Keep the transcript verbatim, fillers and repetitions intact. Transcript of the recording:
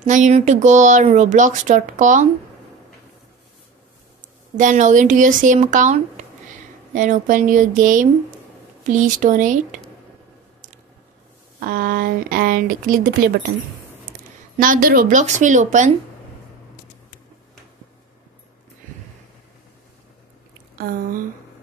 Now you need to go on roblox dot com, then log into your same account, then open your game, please donate, and, and click the play button. Now the Roblox will open. Uh,